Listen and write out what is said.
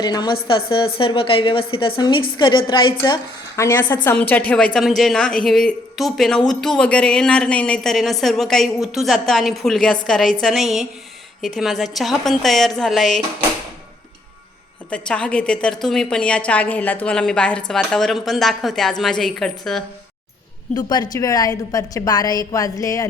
ना मस्त असं सर्व काही व्यवस्थित असं मिक्स करत राहायचं आणि असा चमचा ठेवायचा, म्हणजे ना हे तूप आहे ना उतू वगैरे येणार नाही, नाही तर आहे ना सर्व काही उतू जातं आणि फुल गॅस करायचा नाही आहे. इथे माझा चहा पण तयार झाला आहे. आता चहा घेते, तर तुम्ही पण या चहा घ्यायला. तुम्हाला मी बाहेरचं वातावरण पण दाखवते आज माझ्या इकडचं. दुपारची वेळ आहे, दुपारचे 12-1 वाजले.